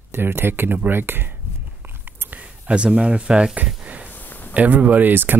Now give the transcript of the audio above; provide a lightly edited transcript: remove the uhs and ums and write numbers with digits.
They're taking a break. As a matter of fact, everybody is kind